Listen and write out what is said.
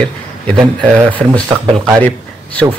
إذا في المستقبل القريب سوف.